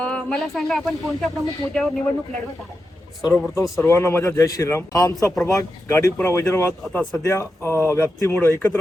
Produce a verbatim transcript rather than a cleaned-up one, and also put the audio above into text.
मला सांगा, आपण कोणत्या प्रमुख मुद्द्यावर निवडणूक लढवत आहात? सर्वप्रथम सर्वांना माझ्या जय श्रीराम. हा आमचा प्रभाग गाडीपुरा वैजनाबाद आता सध्या अ, व्याप्तीमुळे एकत्र.